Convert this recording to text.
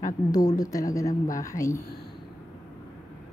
At dulo talaga ng bahay.